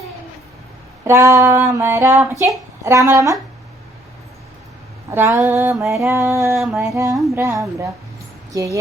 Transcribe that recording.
Rama Rama, ಛೇ, Rama Rama Rama Rama Rama Rama Rama Jaya.